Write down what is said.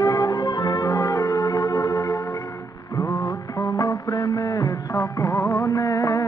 প্রথম প্রেমের স্বপনে।